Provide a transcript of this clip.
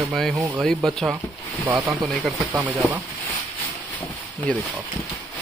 मैं हूँ गरीब बच्चा, बातें तो नहीं कर सकता मैं ज़्यादा। ये देखो आप।